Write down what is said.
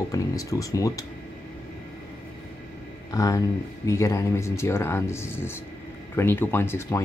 Opening is too smooth, and we get animations here, and this is 22.6.